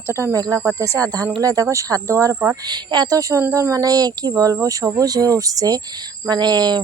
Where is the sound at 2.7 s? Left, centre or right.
Right.